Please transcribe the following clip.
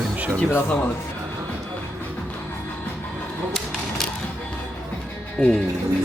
2-1 atamadık. Oo.